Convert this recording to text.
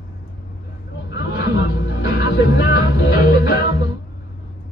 I said now.